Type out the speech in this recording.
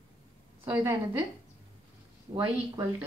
So இதான் என்னது? Y equal to.